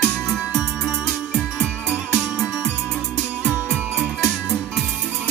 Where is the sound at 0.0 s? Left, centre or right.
Centre.